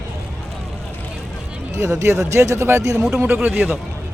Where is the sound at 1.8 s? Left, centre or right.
Right.